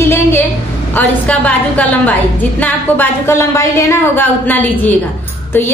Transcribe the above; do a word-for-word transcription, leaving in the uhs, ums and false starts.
लेंगे और इसका बाजू का लंबाई जितना आपको बाजू का लंबाई लेना होगा उतना लीजिएगा। तो ये।